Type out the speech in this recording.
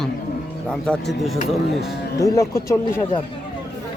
দাম চাচ্ছি 240। 2,40,000।